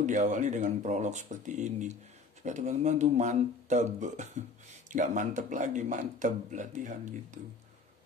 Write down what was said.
Diawali dengan prolog seperti ini supaya teman-teman tuh mantep, nggak mantep lagi, mantep latihan gitu.